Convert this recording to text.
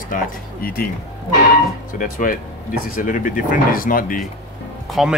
Start eating. So that's why this is a little bit different. This is not the common.